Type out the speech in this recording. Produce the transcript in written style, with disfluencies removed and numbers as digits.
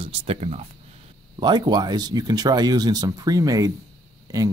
It's thick enough. Likewise, you can try using some pre-made